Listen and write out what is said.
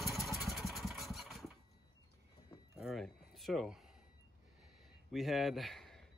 All right, so we had